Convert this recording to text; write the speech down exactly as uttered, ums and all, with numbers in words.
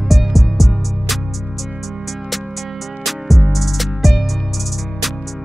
(no speech)